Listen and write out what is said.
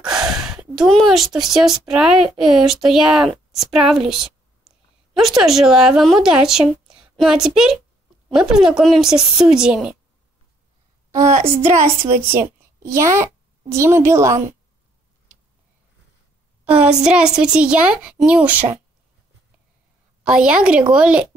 Думаю, что я справлюсь. Ну что ж, желаю вам удачи. Ну а теперь мы познакомимся с судьями. Здравствуйте, я Дима Билан. Здравствуйте, я Нюша. А я Григорий.